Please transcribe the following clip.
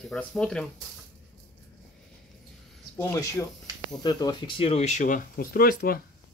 Рассмотрим с помощью вот этого фиксирующего устройства.